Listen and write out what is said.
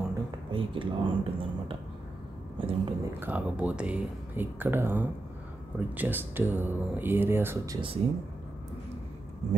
పైకి ఇలా ఉంటుంది అనమాట, అది ఉంటుంది. కాకపోతే ఇక్కడ రిచెస్ట్ ఏరియాస్ వచ్చేసి.